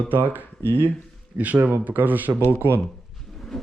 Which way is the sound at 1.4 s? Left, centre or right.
Right.